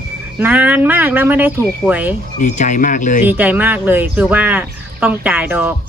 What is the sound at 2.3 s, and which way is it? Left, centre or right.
Speech, left.